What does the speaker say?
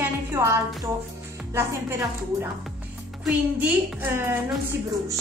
Viene più alto la temperatura, quindi non si brucia.